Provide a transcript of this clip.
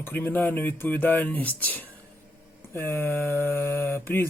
Кримінальну відповідальність. Прізвище.